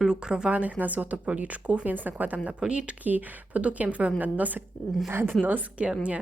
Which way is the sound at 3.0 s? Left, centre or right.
Right.